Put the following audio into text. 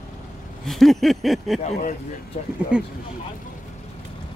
That word.